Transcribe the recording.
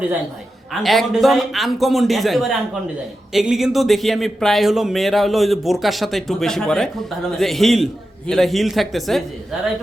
Design ভাই। একদম uncommon design. একেবারে আনকমন ডিজাইন। এগুলি কিন্তু দেখি আমি প্রায় হলো মেয়েরা হলো ওই যে বোরকার সাথে একটু বেশি পরে, খুব ভালো যে হিল, এটা হিল থাকতেছে। যারা।